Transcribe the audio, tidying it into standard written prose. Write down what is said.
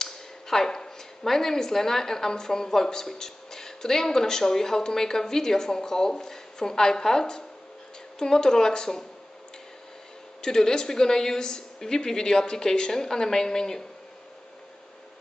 Hi, my name is Lena and I'm from VoIPswitch. Today I'm gonna show you how to make a video phone call from iPad to Motorola Xoom. To do this, we're gonna use VP Video application on the main menu.